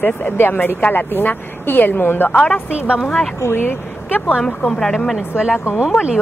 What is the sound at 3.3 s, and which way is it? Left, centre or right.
Speech, left.